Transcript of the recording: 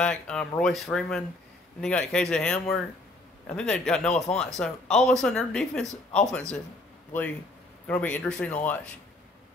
Back, Royce Freeman, and they got KJ Hamler. I think they got Noah Fant. So all of a sudden, their defense, offensively, going to be interesting to watch.